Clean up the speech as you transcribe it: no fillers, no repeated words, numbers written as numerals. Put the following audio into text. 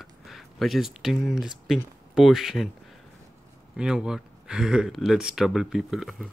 By just drinking this pink potion. You know what? Let's trouble people.